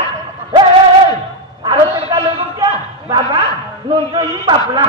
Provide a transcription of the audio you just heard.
ए, ए, ए, अरे तेलका लोगो क्या? बाबा, नुंजो ही बापला।